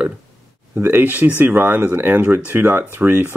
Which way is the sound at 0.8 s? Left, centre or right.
Right.